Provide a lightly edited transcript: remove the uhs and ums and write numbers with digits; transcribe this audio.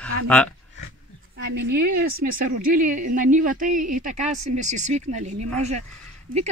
Ами ние сме се родили на нивата и така сме си свикнали. Не може. Вика.